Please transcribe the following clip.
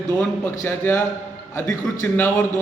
दोन पक्षाच्या अधिकृत चिन्हावर दोन.